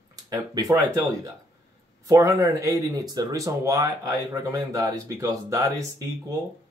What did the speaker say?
And before I tell you that, 480 nits, the reason why I recommend that is because that is equal